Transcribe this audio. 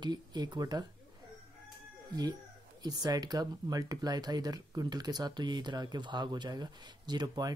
एक बटा ये इस साइड का मल्टीप्लाई था इधर क्विंटल के साथ, तो ये इधर आके भाग हो जाएगा 0.